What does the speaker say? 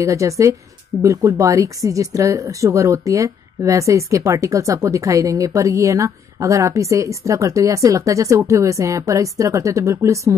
जैसे बिल्कुल बारीक सी जिस तरह शुगर होती है वैसे इसके पार्टिकल्स आपको दिखाई देंगे। पर ये है ना, अगर आप इसे इस तरह करते हो ऐसे लगता है जैसे उठे हुए से हैं, पर इस तरह करते हो तो बिल्कुल।